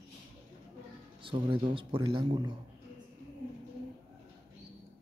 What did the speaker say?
Sobre 2 por el ángulo.